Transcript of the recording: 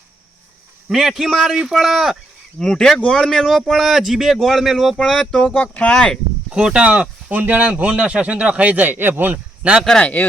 મેઠી મારવી પડે, મૂઢે ગોળ મેલવો પડે, જીભે ગોળ મેલવો પડે તો કોક થાય. ખોટા ઉંદેડા ભૂંડ સસુંદરા ખાઈ જાય એ ભૂંડ ના કરાય. એ.